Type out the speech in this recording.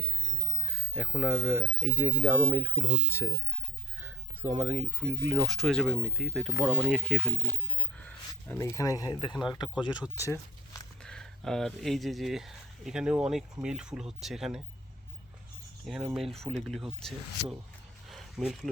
এখন আর এই যে এগুলি আরও মেল ফুল হচ্ছে, তো আমার এই ফুলগুলি নষ্ট হয়ে যাবে এমনিতেই, তো এটা বড়া বানিয়ে খেয়ে ফেলবো। আর এখানে দেখেন আরেকটা কজেট হচ্ছে। আর এই যে যে এখানেও অনেক মেল ফুল হচ্ছে, এখানে মেল ফুল এগুলি হচ্ছে। তো মেল ফুল।